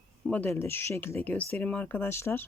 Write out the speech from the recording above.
Modeli de şu şekilde göstereyim arkadaşlar.